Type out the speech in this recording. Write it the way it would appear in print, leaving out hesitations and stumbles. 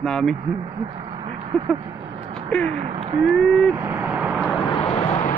Namin.